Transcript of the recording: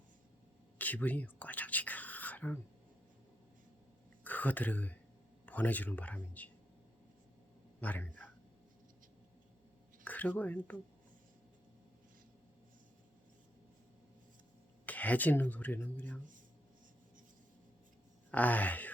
기분이 껄쩍지근한 그것들을 보내주는 바람인지 말입니다. 그리고 또 개 짖는 소리는 그냥 아휴.